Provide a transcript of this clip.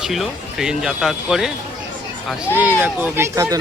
ছিল, ট্রেন যাতায়াত করে। আর সেই দেখো বিখ্যাত।